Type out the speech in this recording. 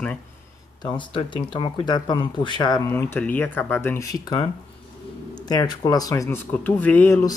Né? Então você tem que tomar cuidado para não puxar muito ali e acabar danificando. Tem articulações nos cotovelos.